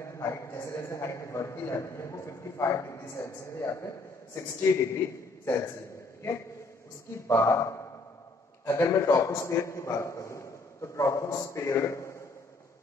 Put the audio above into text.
Height जैसे जैसे height बढ़ती जाती है वो 55 डिग्री सेल्सियस या फिर 60 डिग्री सेल्सियस, ठीक है। उसके बाद अगर मैं ट्रोपोस्फीयर की बात करूं तो ट्रोपोस्फीयर।